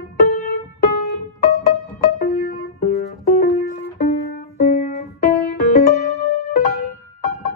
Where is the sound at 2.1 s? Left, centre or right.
Left.